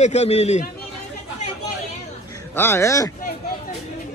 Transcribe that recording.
Camille? Ah, é?